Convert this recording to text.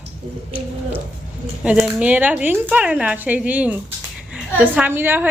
এই যে মেয়েরা রিং করে না, সেই রিং তো স্বামীরা।